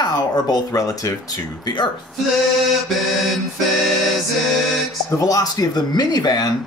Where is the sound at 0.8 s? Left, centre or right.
Left.